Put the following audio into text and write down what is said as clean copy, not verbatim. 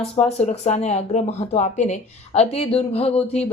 આસપાસ સુરક્ષાને અગ્ર મહત્વ આપીને અતિ દુર્ભાગોથી.